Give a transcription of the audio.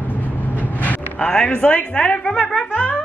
I'm so excited for my breakfast!